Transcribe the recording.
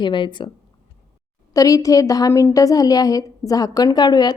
ठेवायचं. तर इथे 10 मिनटं झाली आहेत, झाकण काढूयात.